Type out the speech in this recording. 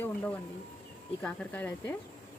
ఉండవండి ఈ కాకరకాయలు అయితే.